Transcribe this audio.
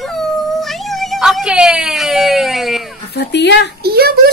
Ayo, ayo. Oke. Fatia. Iya, Bu.